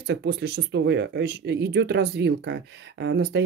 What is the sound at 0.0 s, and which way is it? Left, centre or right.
Speech, right.